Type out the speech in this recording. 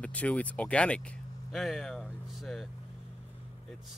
Number two, it's organic. Yeah, it's.